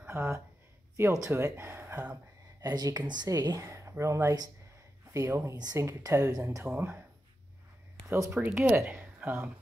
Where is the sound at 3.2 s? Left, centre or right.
Right.